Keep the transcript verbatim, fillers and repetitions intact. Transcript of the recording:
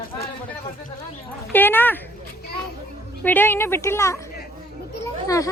ಏನಾ ವಿಡಿಯೋ ಇನ್ನೂ ಬಿಟ್ಟಿಲ್ಲ. ಹಾಂ.